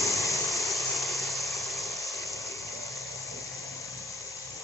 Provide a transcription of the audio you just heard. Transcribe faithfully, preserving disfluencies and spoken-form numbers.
(no speech)